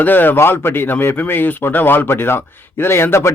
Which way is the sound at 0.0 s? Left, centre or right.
Left.